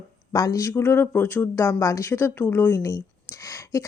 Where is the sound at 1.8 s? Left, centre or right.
Left.